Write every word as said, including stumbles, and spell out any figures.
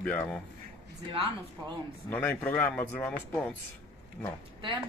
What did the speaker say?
Abbiamo? Zevano Spons. Non è in programma Zevano Spons? No. Tempo.